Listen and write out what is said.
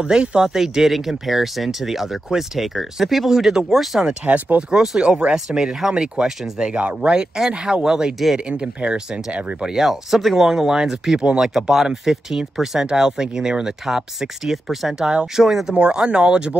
they thought they did in comparison to the other quiz takers. The people who did the worst on the test both grossly overestimated how many questions they got right and how well they did in comparison to everybody else. Something along the lines of people in like the bottom 15th percentile thinking they were in the top 60th percentile, showing that the more unknowledgeable